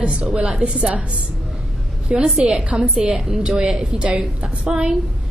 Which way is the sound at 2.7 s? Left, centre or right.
Right.